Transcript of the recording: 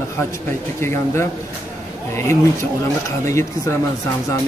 Haj payti kelganda buncha odamga qanday yetkaziraman Zamzamni.